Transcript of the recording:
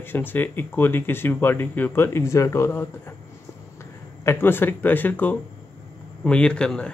से इक्वली किसी भी बॉडी के ऊपर एग्जर्ट हो रहा होता है। एटमॉस्फेरिक प्रेशर को मेजर करना है।